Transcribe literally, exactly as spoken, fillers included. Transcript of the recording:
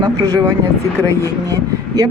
На проживання в цій країні. Я